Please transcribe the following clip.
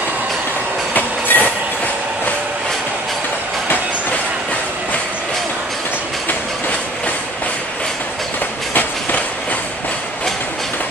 この列車は普通ドア。